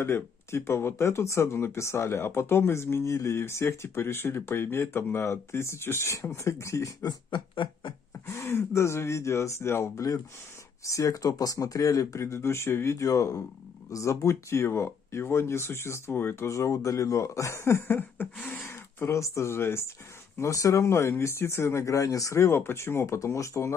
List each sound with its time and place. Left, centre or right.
0.0 s speech: left
7.0 s speech: left
8.3 s speech: left
16.4 s speech: left
20.3 s speech: left